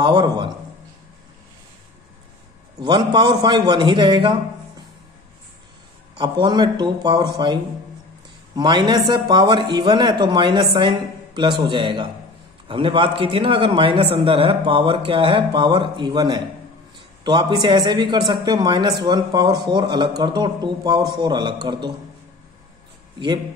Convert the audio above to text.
Power 1, 1 power 5 1 ही रहेगा, upon में 2 power 5, minus है पावर इवन है तो minus sign plus हो जाएगा। हमने बात की थी ना, अगर माइनस अंदर है, पावर क्या है, पावर इवन है, तो आप इसे ऐसे भी कर सकते हो, -1 पावर 4 अलग कर दो, 2 पावर 4 अलग कर दो, ये।